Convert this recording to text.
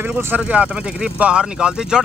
बिल्कुल सर के हाथ में दिख रही, बाहर निकालती जड़।